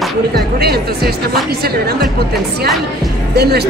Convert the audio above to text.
República de Corea. Entonces estamos aquí celebrando el potencial de nuestro